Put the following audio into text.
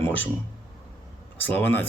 Переможемо. Слава нації!